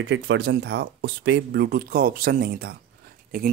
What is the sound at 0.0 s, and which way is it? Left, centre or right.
Speech, right.